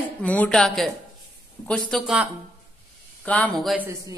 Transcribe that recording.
मुंह उठा के कुछ तो काम होगा इसे, इसलिए।